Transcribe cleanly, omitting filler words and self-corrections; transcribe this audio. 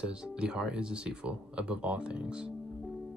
Says, the heart is deceitful above all things.